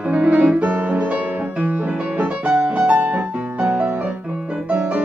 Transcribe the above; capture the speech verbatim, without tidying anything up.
(no speech)